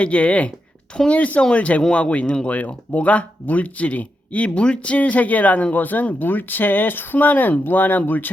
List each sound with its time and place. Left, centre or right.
0.0 s speech: left
2.5 s speech: left
4.9 s speech: left